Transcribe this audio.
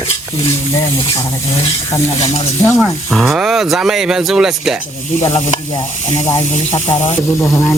হ্যাঁ, জামাই ফ্যান্সি বলে আজকে। দুইটা লাগবে, দুইটা এনে 22 বছর 17 দুটো সময়।